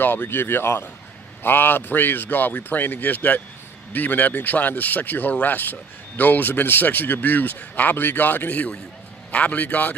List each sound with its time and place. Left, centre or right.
0.0 s speech: left